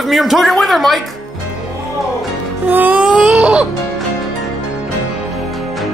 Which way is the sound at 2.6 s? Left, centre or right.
Right.